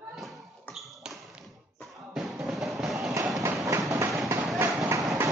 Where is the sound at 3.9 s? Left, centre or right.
Right.